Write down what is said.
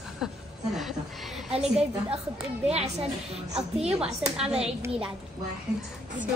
أنا قاعد بدي اخذ إبرة عشان أطيب وعشان اعمل عيد ميلادي. 1.